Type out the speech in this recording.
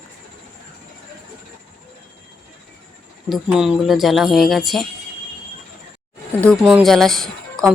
ধূপ মোমগুলো জ্বালা হয়ে গেছে। ধূপ মোম জ্বালা।